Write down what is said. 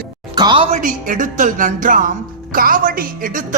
காவடி எடுத்தல் நன்றாம், காவடி எடுத்தல்.